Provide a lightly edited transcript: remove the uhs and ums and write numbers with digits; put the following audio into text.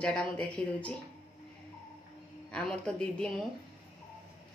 ପୂଜାଟା ମୁଁ ଦେଖେଇ ଦେଉଛି। ଆମର ତ ଦିଦି ମୁଁ।